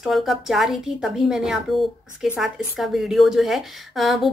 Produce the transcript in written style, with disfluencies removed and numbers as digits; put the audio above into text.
Cup जा रही थी तभी मैंने आप लोगों के साथ इसका वीडियो जो है वो।